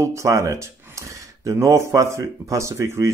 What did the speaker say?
Planet. The North Pacific region.